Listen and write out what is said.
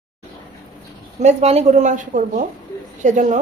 মেজবানি গরুর মাংস করব, সেজন্য।